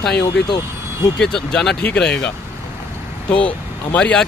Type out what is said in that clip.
हो गई तो भूखे जाना ठीक रहेगा। तो हमारी।